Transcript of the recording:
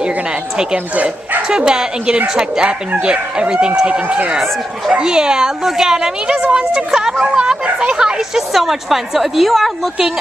You're going to take him to a vet and get him checked up and get everything taken care of. Yeah, look at him. He just wants to cuddle up and say hi. It's just so much fun. So if you are looking